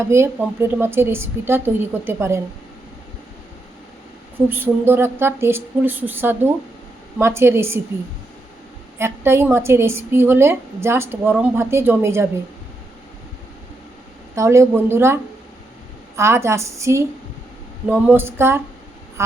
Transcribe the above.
Pomfret মাছের রেসিপিটা তৈরি করতে পারেন। খুব সুন্দর একটা টেস্টফুল সুস্বাদু মাছের রেসিপি। একটাই মাছের রেসিপি হলে জাস্ট গরম ভাতে জমে যাবে। তাহলে বন্ধুরা, আজ আসছি, নমস্কার।